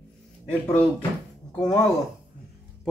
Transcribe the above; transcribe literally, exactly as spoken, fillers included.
El producto. ¿Cómo hago?